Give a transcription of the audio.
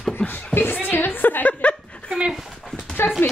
He's too excited. Come here. Trust me.